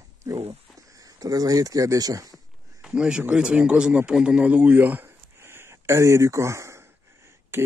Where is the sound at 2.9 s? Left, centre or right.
Centre.